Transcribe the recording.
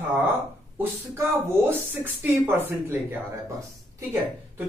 था उसका वो 60% लेके आ रहा है बस, ठीक है। तो।